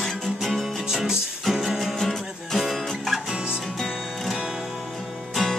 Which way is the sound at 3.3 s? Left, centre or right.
Right.